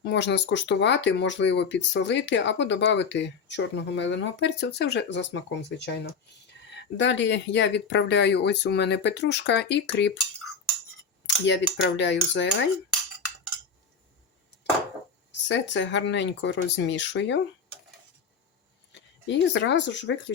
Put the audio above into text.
Можна скуштувати, можливо, підсолити або додати чорного меленого перцю, це вже за смаком, звичайно. Далі я відправляю, ось у мене петрушка і кріп. Я відправляю зелень. Все це гарненько розмішую. І зразу ж виключаю.